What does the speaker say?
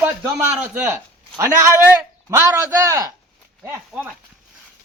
બધો મારો છે અને આવે મારો છે. હે ઓમાય.